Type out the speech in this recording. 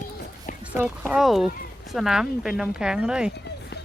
So cold. สนามเป็นน้ำแข็งเลย